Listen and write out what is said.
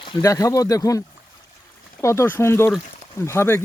দেখাবো। দেখুন কত সুন্দরভাবে।